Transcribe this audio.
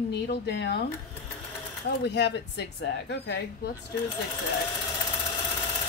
Needle down. Oh, we have it zigzag. Okay, let's do a zigzag.